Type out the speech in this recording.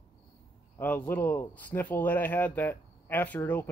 A little sniffle that I had that after it opened.